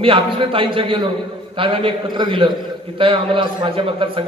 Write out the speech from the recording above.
मी ऑफिसमध्ये ताईंच्या गेलो, ताईंना मी एक पत्र दिलं की ताई, आम्हाला माझ्या मतदारसंघात.